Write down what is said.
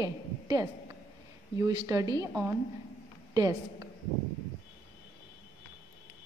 Desk. You study on desk.